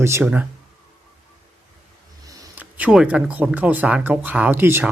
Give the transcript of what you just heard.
เชียวนะ ช่วยกันขนข้าวสารขาวๆที่เฉา